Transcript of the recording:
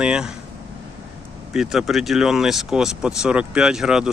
Під определенный скос, под 45 градусів.